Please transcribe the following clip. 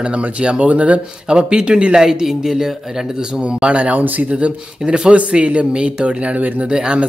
നമ്മൾ ചെയ്യാൻ പോകുന്നത്. അപ്പോൾ P20 Lite ഇന്ത്യയിൽ 2 ദിവസം മുമ്പാണ് അനൗൺസ് ചെയ്തത്. ഇതിന്റെ first sale May 3 വരുന്നത്.